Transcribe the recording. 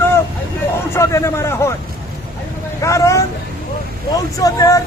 ঔষধ এনে মারা হয়, কারণ ঔষধের।